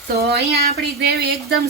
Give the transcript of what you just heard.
તો અહીંયા આપણી ગ્રેવી એકદમ